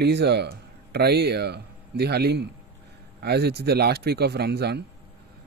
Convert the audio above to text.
Please try the Haleem as it's the last week of Ramzan.